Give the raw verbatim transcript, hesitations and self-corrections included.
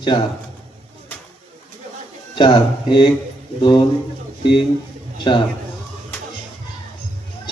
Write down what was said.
चार, चार, एक, दोन, तीन, चार.